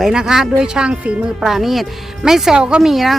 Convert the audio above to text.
นะคะ ด้วยช่างฝีมือปราณีตไม่แซวก็มีนะ